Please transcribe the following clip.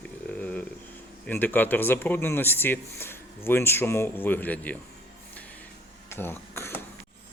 Індикатор забрудненості в іншому вигляді. Так.